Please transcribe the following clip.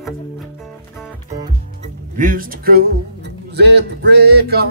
Rooster crows at the break of.